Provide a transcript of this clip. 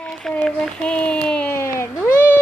Overhead.